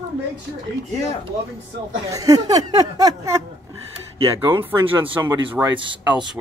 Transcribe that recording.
Makes your ATF loving self happy. Yeah, go infringe on somebody's rights elsewhere.